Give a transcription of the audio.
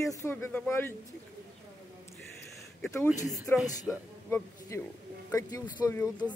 Особенно маленьких. Это очень страшно вообще, какие условия у нас.